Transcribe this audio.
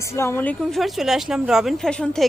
আসসালামু আলাইকুম স্যার, চলে আসলাম রবিন ফ্যাশন থেকে।